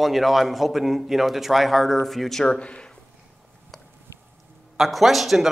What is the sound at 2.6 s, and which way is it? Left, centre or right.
Speech, left.